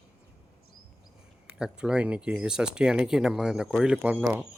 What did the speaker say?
ஆக்சுவலாக இன்றைக்கி சஷ்டி அன்னைக்கு நம்ம இந்த கோயிலுக்கு வந்தோம்.